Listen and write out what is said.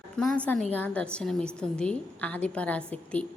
పద్మాసనిగా దర్శనమిస్తుంది ఆదిపరాశక్తి.